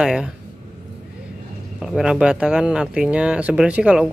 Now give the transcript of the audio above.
Ya. Kalau merah bata kan artinya sebenarnya sih kalau